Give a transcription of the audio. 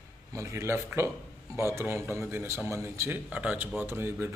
మనకి లెఫ్ట్లో బాత్రూమ్ ఉంటుంది. దీనికి సంబంధించి అటాచ్ బాత్రూమ్ ఈ బెడ్రూమ్.